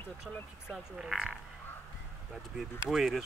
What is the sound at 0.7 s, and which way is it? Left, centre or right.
Speech, centre.